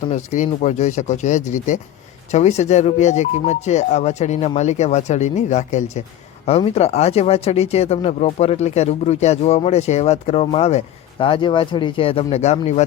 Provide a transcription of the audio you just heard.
તમે સ્ક્રીન ઉપર જોઈ શકો છો એ જ રીતે 26,000 રૂપિયા જે કિંમત છે આ વાછરડીના માલિકે વાછરડીની રાખેલ છે. હવે મિત્રો, આ જે વાછરડી છે એ તમને પ્રોપર એટલે કે રૂબરૂ ક્યાં જોવા મળે છે એ વાત કરવામાં આવે તો આ જે વાછરડી છે એ તમને ગામની વાત.